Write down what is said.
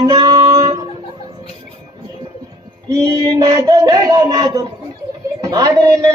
ಈ ನಾದೊಂದಿಲ್ಲ ನಾದೊಂದು. ನಾದ್ರೆ.